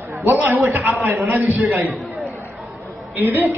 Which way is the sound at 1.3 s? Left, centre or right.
Right.